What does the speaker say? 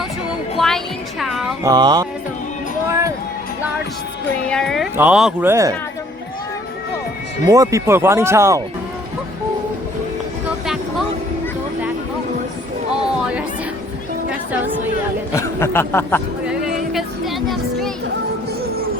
To Guanyinqiao. 아, There's a more large square. 아, 그래. Yeah, there are more people. More people, 관인차오. Go back home. Go back home. Oh, you're so sweet. Okay, you can stand up straight.